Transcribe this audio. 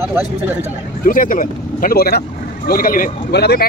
शुरू से चल रहा है, ठंड बहुत है ना, लोग निकल नहीं रहे, वरना तो।